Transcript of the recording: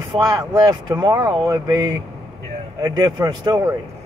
Flight left tomorrow, it'd be a different story.